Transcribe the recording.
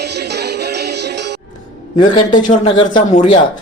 निळकंठेश्वर नगरचा मोर्या.